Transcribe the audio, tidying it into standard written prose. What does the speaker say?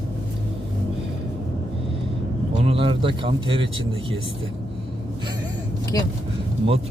Onlar da kan ter içinde kesti. Kim? Motor.